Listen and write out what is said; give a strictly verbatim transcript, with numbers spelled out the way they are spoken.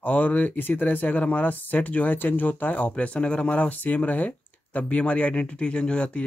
और इसी तरह से अगर हमारा सेट जो है चेंज होता है, ऑपरेशन अगर हमारा सेम रहे तब भी हमारी आइडेंटिटी चेंज हो जाती है।